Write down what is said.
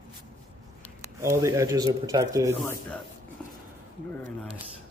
All the edges are protected. I like that. Very nice.